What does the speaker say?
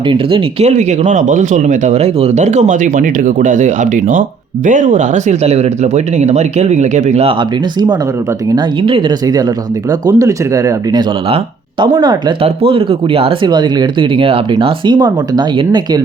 அப்படின்றது நீ கேள்வி கேட்கணும், நான் பதில் சொல்லணுமே தவிர இது ஒரு தர்க்கம் மாதிரி பண்ணிட்டு இருக்கக்கூடாது அப்படின்னும், வேறு ஒரு அரசியல் தலைவர் இடத்துல போயிட்டு நீங்கள் இந்த மாதிரி கேள்விகளை கேட்பீங்களா அப்படின்னு சீமான் அவர்கள் பார்த்தீங்கன்னா இன்றைய தின செய்தியாளர்கள் சந்திப்பில் கொந்தளிச்சிருக்காரு அப்படின்னே சொல்லலாம். தமிழ்நாட்டில் தற்போது இருக்கக்கூடிய அரசியல்வாதிகளை எடுத்துக்கிட்டீங்க அப்படின்னா சீமான் மட்டும்தான் என்ன கேள்வி